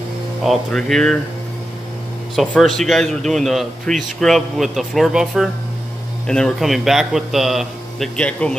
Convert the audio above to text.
All through here. So first, you guys, were doing the pre-scrub with the floor buffer, and then we're coming back with the Gecko.